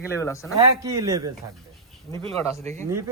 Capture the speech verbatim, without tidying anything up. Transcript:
Level আছে না? একই লেভেল থাকবে। নিপিল কটা আছে দেখি। নিপে।